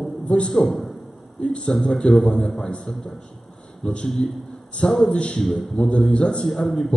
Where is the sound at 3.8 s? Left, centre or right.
Centre.